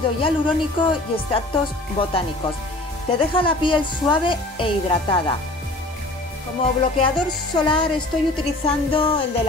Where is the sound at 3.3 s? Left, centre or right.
Centre.